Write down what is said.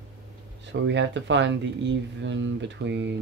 So we have to find the even between